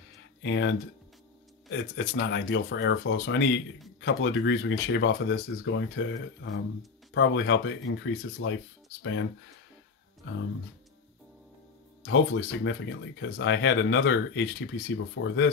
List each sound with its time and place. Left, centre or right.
0.4 s speech: left
12.0 s speech: left